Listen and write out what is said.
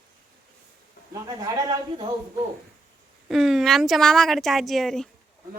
माका झाडं लावची हौस गो. आमच्या मामाकडच्या आजी अरे.